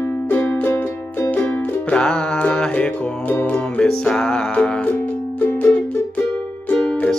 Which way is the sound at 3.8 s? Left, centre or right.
Centre.